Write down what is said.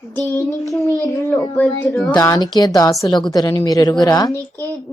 దేనికి మీరు లోబడుదురో దానికే దాసులగుదురని మీరెరుగురా? దానికే.